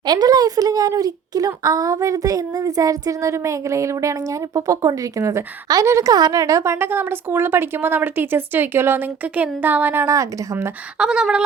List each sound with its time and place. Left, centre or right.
0.1 s a child's voice: right
11.0 s speech: centre